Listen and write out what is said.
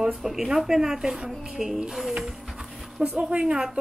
Pag inopen natin ang case, mas okay nga to.